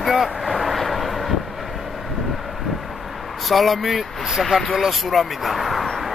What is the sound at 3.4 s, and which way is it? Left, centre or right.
Speech, centre.